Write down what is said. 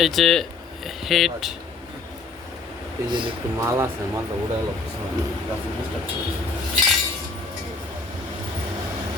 এই যে হিট। এই যে একটু মাল আছে, মালটা উড়ে এলো। গাছে।